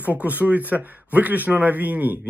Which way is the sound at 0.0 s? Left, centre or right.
Right.